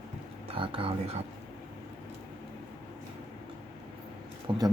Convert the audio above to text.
ทากาวเลยครับ ผมจะ